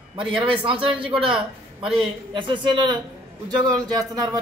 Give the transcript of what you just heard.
మరి 20 సంవత్సరాల నుంచి కూడా మరి ఎస్ఎస్సిలో ఉద్యోగాలు చేస్తున్నారు.